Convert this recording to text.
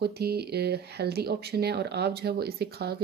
बहुत ही healthy option है और आप जो है वो इसे खा के।